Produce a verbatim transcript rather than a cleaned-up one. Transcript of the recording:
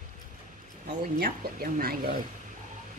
Thôi nhóc ở trong này rồi.